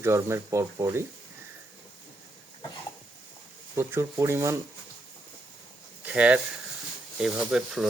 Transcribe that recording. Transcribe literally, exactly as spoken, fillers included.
জন্মের পরপরই প্রচুর পরিমাণ খ্যার এভাবে।